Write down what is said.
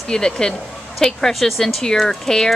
That could take Precious into your care.